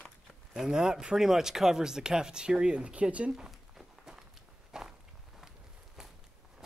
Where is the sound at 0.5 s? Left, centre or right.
Centre.